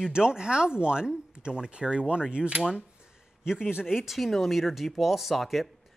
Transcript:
You don't have one, you don't want to carry one or use one, you can use an 18 millimeter deep wall socket.